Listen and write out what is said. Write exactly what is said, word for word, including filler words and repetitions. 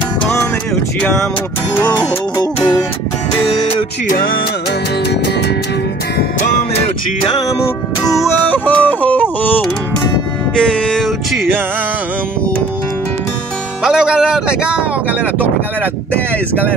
Como eu te amo, oh, oh, oh, oh. Eu te amo. Como eu te amo, oh, oh, oh, oh. Eu te amo. Valeu, galera legal, galera top, galera dez, galera.